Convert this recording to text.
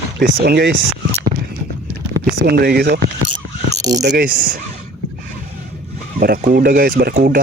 Fish on, guys. Fish on rin, guys, oh. Kuda, guys. Barakuda, guys, barakuda.